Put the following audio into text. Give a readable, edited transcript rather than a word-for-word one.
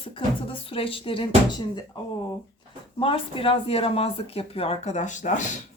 Sıkıntılı süreçlerin içinde Mars biraz yaramazlık yapıyor arkadaşlar.